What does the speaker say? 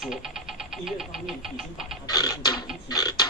说，医院方面已经把她丈夫的遗体。